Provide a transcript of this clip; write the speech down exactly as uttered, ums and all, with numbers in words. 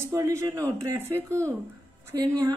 Pollution हो, traffic हो, फिर हम यहाँ।